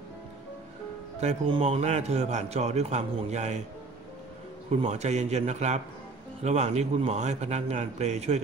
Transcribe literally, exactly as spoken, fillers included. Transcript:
ไตรภูมิมองหน้าเธอผ่านจอด้วยความห่วงใย คุณหมอใจเย็นๆนะครับ ระหว่างนี้คุณหมอให้พนักงานเปลช่วย